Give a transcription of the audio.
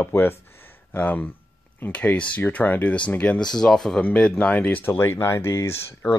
Up with in case you're trying to do this. And again, this is off of a mid-90s to late 90s, early.